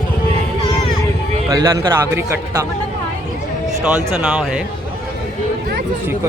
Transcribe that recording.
कल्याणकर आगरी कट्टा स्टॉलचं नाव आहे. चिकन.